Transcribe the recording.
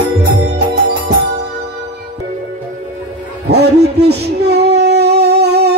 Hare Krishna.